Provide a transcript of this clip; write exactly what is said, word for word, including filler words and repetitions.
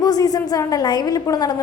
Boss season സെവന്റെ ലൈവിൽ ഇപ്പോൾ നടന്നു.